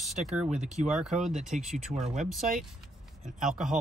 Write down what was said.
Sticker with a QR code that takes you to our website, an alcohol.